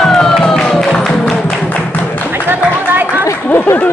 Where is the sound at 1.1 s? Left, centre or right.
Centre.